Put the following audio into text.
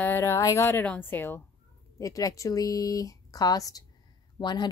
I got it on sale. It actually cost 100.